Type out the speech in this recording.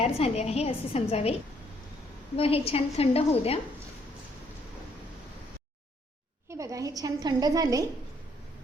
तयार झाले आहे असे समजावे व हे छान थंड होऊ द्या. हे बघा, हे छान थंड झाले.